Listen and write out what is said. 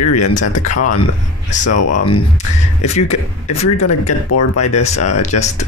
Experience at the con. So if you're gonna get bored by this, just